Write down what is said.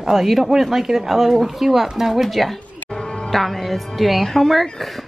Ella, you wouldn't like it if Ella woke you up now, would ya? Dom is doing homework.